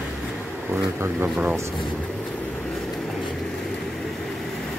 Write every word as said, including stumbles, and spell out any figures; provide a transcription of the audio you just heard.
Кое-как добрался.